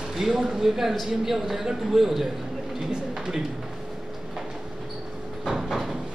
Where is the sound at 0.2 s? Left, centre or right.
Centre.